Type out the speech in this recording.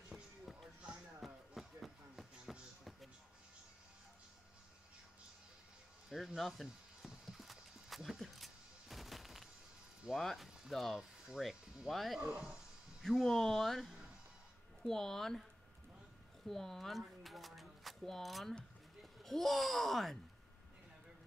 You are trying to like get in front of the camera or something. There's nothing. What the? What the frick? What? Juan. Juan. Juan. Juan. Juan!